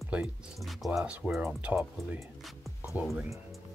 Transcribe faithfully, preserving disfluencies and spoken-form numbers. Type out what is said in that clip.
Plates and glassware on top of the clothing.